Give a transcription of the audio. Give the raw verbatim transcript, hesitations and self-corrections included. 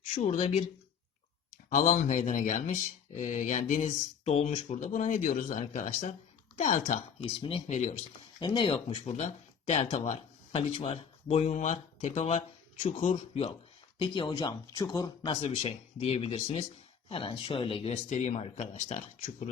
Şurada bir alan meydana gelmiş. Ee, yani deniz dolmuş burada. Buna ne diyoruz arkadaşlar? Delta ismini veriyoruz. Yani ne yokmuş burada? Delta var, haliç var, boyun var, tepe var, çukur yok. Peki hocam çukur nasıl bir şey diyebilirsiniz. Hemen şöyle göstereyim arkadaşlar. Çukuru.